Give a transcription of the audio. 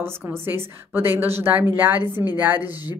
Aulas com vocês, podendo ajudar milhares e milhares de